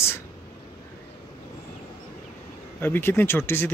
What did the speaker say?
अभी कितनी छोटी सी।